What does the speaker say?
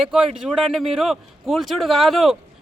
ఇటు చూడండి మీరు, కూల్చుడు కాదు.